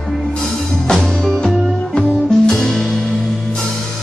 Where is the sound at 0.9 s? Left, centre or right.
Centre.